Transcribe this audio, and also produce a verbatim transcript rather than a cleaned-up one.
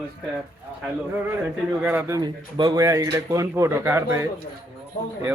नमस्कार, hello, continue करा तुम्ही. बघूया इकडे कोण फोटो काढतोय. हे.